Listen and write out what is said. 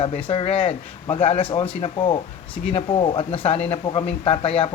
Sabi, Sir Red, mag-aalas 11 na po. Sige na po at nasanay na po kaming tataya.